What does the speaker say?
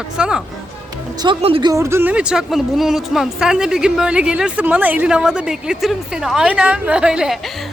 Çaksana. Çakmadı, gördün değil mi? Çakmadı, bunu unutmam. Sen de bir gün böyle gelirsin bana, elin havada bekletirim seni. Aynen böyle.